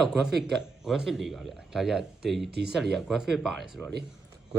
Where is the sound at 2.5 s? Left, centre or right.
Right.